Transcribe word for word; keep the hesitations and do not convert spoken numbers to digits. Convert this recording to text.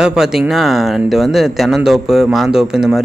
பார்த்தீங்கன்னா இது வந்து தென்னந்தோப்பு, மாந்தோப்பு இந்த மாதிரி.